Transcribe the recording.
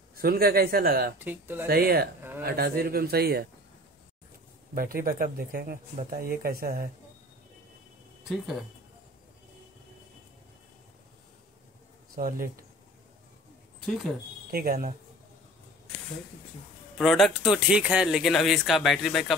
सुन कर कैसा लगा? ठीक तो लग रहा है। सही है, 88 रुपये में सही है। बैटरी बैकअप देखेंगे, बताइए कैसा है। ठीक है, सॉलिड ठीक है, ठीक है ना। प्रोडक्ट तो ठीक है, लेकिन अभी इसका बैटरी बैकअप।